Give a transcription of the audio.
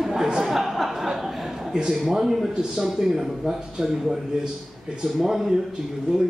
Is a monument to something, and I'm about to tell you what it is. It's a monument to your willingness.